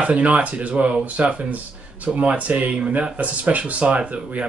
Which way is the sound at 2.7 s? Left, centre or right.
Right.